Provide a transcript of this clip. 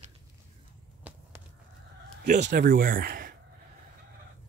Just everywhere.